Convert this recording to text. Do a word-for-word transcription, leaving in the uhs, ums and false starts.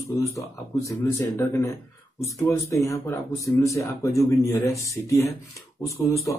उसको दोस्तों आपको सिंपली से एंटर करना है। उसके बाद दोस्तों यहाँ पर आपको सिंपली से आपका जो भी नियरेस्ट सिटी है उसको दोस्तों।